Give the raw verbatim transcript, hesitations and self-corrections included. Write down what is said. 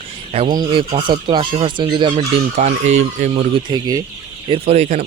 এবং এই পঁচাত্তর আশি পার্সেন্ট যদি আপনি ডিম পান এই এই মুরগি থেকে, এরপরে এখানে।